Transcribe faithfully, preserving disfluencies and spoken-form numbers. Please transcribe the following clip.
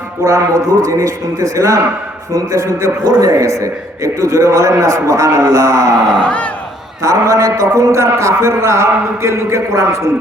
কোরআন মধুর জিনিস শুনতেছিলাম, শুনতে শুনতে ভোর হয়ে গেছে। একটু জোরে বলেন না সুবহানাল্লাহ। তার মানে তখনকার কাফেররা লুকে লুকে কোরআন শুনত।